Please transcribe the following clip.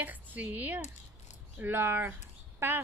Avertir leurs parents.